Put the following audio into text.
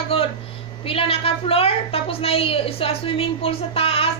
God. Pila na ka floor, tapos na sa swimming pool sa taas.